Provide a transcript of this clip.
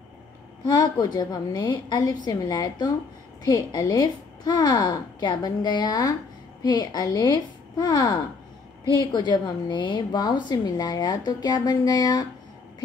फा को जब हमने अलिफ से मिलाया तो फे अलिफ फा, क्या बन गया? फे अलिफ फा। फे को जब हमने वाव से मिलाया तो क्या बन गया?